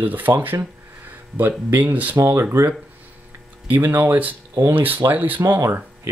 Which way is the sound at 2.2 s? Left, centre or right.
Right.